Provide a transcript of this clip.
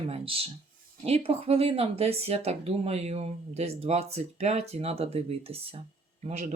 Менше. І по хвилинам десь, я так думаю, десь 25 і треба дивитися. Може,